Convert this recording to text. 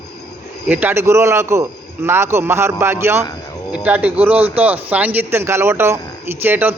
ఇట్లాంటి గురువులకు నాకు మహర్భాగ్యం. ఇట్లాంటి గురువులతో సాంగిత్యం కలవటం ఇచ్చేయటం.